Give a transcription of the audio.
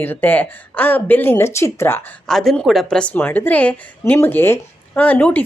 ಇರುತ್ತೆ, ಆ ಬೆಲ್ಲಿನ ಚಿತ್ರ, ಅದನ್ನು ಕೂಡ ಪ್ರೆಸ್ ಮಾಡಿದ್ರೆ ನಿಮಗೆ.